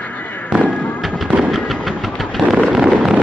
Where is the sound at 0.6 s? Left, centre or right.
Left.